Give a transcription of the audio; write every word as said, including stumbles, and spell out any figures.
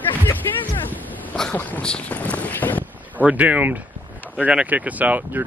Grab the camera. We're doomed. They're gonna kick us out. You're